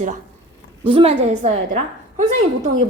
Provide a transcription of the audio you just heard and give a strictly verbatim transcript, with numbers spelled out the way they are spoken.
무슨 말인지 알겠어요, 얘들아? 선생님 보통 이게.